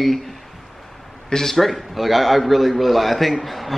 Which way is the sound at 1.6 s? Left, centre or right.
Centre.